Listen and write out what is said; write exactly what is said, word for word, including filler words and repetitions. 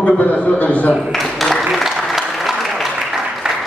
Galbeed aad soo celisaan.